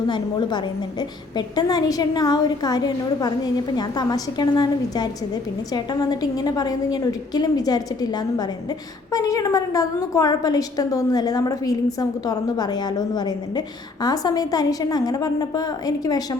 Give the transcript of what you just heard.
എന്ന് അനുമോള് പറയുന്നുണ്ട്. പെട്ടെന്ന് അനീഷേട്ടൻ ആ ഒരു കാര്യം എന്നോട് പറഞ്ഞു കഴിഞ്ഞപ്പോൾ ഞാൻ തമാശയ്ക്കാണെന്നാണ് വിചാരിച്ചത്. പിന്നെ ചേട്ടൻ വന്നിട്ട് ഇങ്ങനെ പറയുന്നത് ഞാൻ ഒരിക്കലും വിചാരിച്ചിട്ടില്ല എന്നും പറയുന്നുണ്ട്. അപ്പോൾ അനീഷേട്ടൻ പറയുന്നുണ്ട് അതൊന്നും കുഴപ്പമില്ല, ഇഷ്ടം തോന്നുന്നതല്ലേ, നമ്മുടെ ഫീലിങ്സ് നമുക്ക് തുറന്ന് പറയാമല്ലോ എന്ന് പറയുന്നുണ്ട്. ആ സമയത്ത് അനീഷേട്ടൻ അങ്ങനെ പറഞ്ഞപ്പോൾ എനിക്ക് വിഷമം.